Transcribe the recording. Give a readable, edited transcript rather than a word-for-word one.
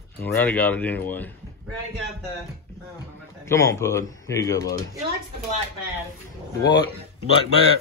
Rowdy got it anyway. Rowdy got the, I don't know what that is. Come on, Pud. Here you go, buddy. He likes the black bat. The what? Black bat?